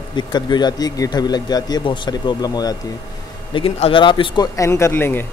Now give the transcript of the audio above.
दिक्कत भी हो जाती है, गीठा भी लग जाती है, बहुत सारी प्रॉब्लम हो जाती है। लेकिन अगर आप इसको एन कर लेंगे।